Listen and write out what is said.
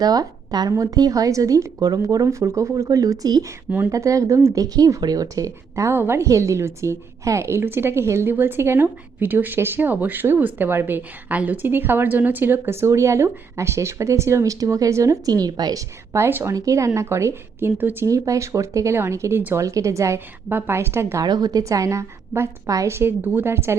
দেওয়া, তার মধ্যেই হয় যদি গরম গরম ফুলকো ফুলকো লুচি, মনটা তো একদম দেখেই ভরে ওঠে। তাও আবার হেলদি লুচি। হ্যাঁ, এই লুচিটাকে হেলদি বলছি কেন, ভিডিও শেষে অবশ্যই বুঝতে পারবে। আর লুচি দিয়ে খাওয়ার জন্য ছিল কচুরি আলু, আর শেষ পাতে ছিল মিষ্টি মুখের জন্য চিনির পায়েস। পায়েস অনেকেই রান্না করে, কিন্তু চিনির পায়েস করতে গেলে অনেকেরই জল কেটে যায়, বা পায়েসটা গাঢ় হতে চায় না, বা পায়েসের দুধ আর চালের।